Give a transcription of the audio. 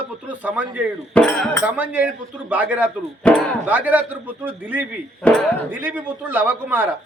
పుత్రుడు సమంజయుడు, సమంజయుడి పుత్రుడు భాగీరథుడు, భాగీరథుడు పుత్రుడు దిలీపి, దిలీపి పుత్రుడు లవకుమార.